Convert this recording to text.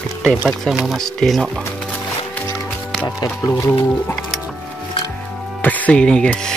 Ditembak sama Mas Deno pakai peluru besi nih guys.